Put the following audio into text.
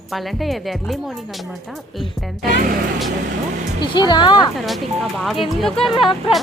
చెప్పాలంటే అది early morning అనమాట, 10:30 ఆ టైంలో. తర్వాత ఇంకా బాగా బిజీ అవుతారనమాట.